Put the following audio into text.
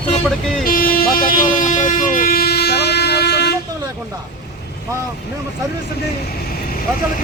వచ్చినప్పటికీ మా సచివాలయం ఎంప్లాయీస్ సెలవు దినాలతో నిమిత్తం లేకుండా మేము సర్వీస్ని ప్రజలకి.